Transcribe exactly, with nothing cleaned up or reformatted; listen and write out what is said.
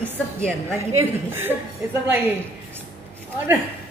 Isep Jen, lagi isep. Isep lagi. Aduh.